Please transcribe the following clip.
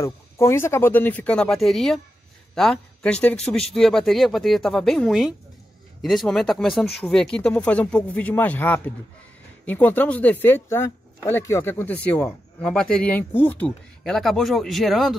Com isso acabou danificando a bateria, tá? Porque a gente teve que substituir a bateria, a bateria estava bem ruim. E nesse momento tá começando a chover aqui, então vou fazer um pouco o vídeo mais rápido. Encontramos o defeito, tá? Olha aqui, ó, o que aconteceu, ó. Uma bateria em curto, ela acabou gerando.